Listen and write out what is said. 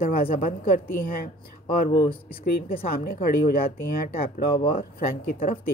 दरवाज़ा बंद करती हैं और वो स्क्रीन के सामने खड़ी हो जाती हैं टैपलॉव और फ्रैंक की तरफ।